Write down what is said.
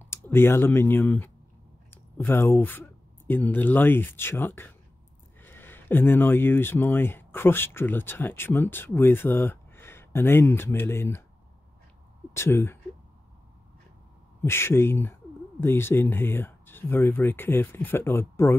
The aluminium valve in the lathe chuck, and then I use my Crossdrill attachment with an end mill in to machine these in here, just very, very carefully. In fact, I